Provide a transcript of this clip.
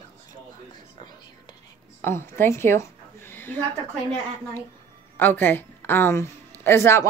Oh, thank you. You have to clean it at night. Okay. Is that